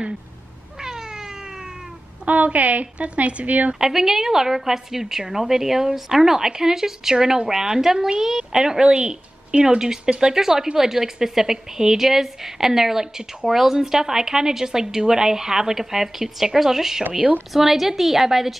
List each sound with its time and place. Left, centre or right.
2.2 s speech: right
3.8 s a woman's voice: centre